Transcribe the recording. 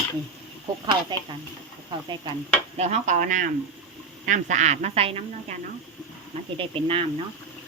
นี่คลุกเข้าใส่กันคลุกเข้าใส่กัน แล้วเราก็เอาน้ำสะอาดมาใส่น้ำเนาะจ้ะเนาะ มันจะได้เป็นน้ำเนาะ